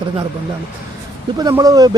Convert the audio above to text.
നിർബന്ധമാണ്. ഇതിപ്പോൾ നമ്മൾ